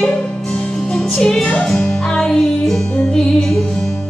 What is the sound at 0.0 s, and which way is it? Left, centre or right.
Music, centre.